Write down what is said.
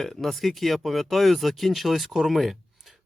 Наскільки я пам'ятаю, закінчились корми.